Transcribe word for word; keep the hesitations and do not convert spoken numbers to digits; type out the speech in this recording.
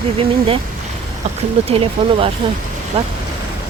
Bibimin de akıllı telefonu var. Ha, bak.